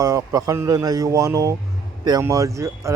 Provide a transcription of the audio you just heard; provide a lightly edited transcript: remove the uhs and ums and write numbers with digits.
પ્રખંડના યુવાનો તેમજ.